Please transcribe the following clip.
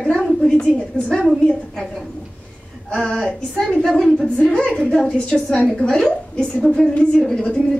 Программу поведения, так называемую метапрограмму. И сами того не подозревая, когда вот я сейчас с вами говорю, если бы вы анализировали вот именно